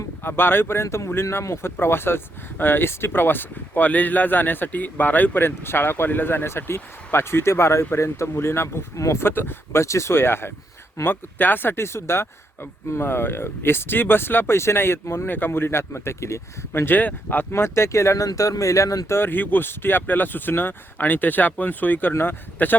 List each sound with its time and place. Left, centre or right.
0.2 s speech: left
9.2 s speech: left
17.5 s speech: left
18.3 s speech: left
19.1 s speech: left